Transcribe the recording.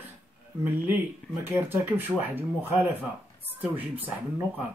ملي ما كيرتكبش واحد المخالفة تستوجب سحب النقاط.